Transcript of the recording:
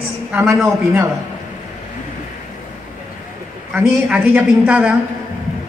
A mano opinaba. A mí, aquella pintada.